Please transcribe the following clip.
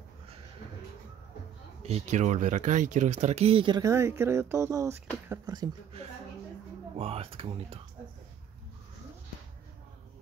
Y quiero volver acá, y quiero estar aquí, y quiero quedar, y quiero ir a todos lados, quiero viajar para siempre. Wow, esto qué bonito.